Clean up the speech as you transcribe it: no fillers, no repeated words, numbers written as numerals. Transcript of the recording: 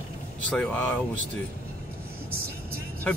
Just like I always do. How